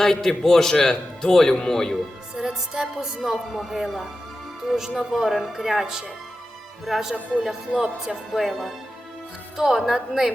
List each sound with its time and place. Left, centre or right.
0.0 s a man's voice: centre
2.4 s speech: centre
4.8 s speech: centre
7.7 s speech: centre
8.3 s speech: centre